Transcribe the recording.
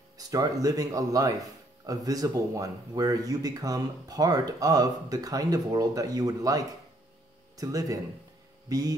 Start living a life, a visible one, where you become part of the kind of world that you would like to live in. Be